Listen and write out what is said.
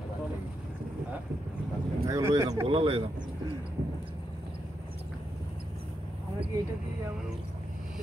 লয়ে যাম, বলা লয়ে যাম। আমরা কি এটা দিয়ে আবার?